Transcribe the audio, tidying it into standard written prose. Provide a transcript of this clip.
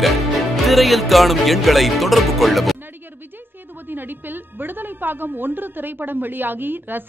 திரையில் காணும் எண்களை தொடர்பு கொள்ளவும். நடிகர் விஜய் சேதுபதி நடிப்பில் விடுதலை பாகம் 1 திரைப்படம் வெளியாகி.